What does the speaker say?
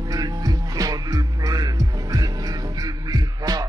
Niggas started playing, bitches get me hot.